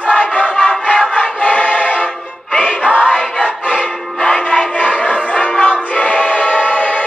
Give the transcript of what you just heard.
Soi đường làm theo thánh linh, vì bởi đức tin nơi Ngài tìm được sự công chính.